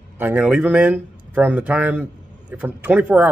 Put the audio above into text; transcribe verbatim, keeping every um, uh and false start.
I'm gonna leave them in from the time, from twenty-four hours.